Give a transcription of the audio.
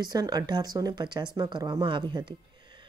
ઈસવીસન 1850માં કરવામાં આવી હતી.